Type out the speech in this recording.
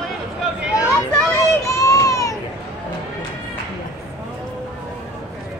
Let's go, Dana.